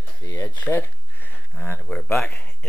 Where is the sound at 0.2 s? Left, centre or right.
Left.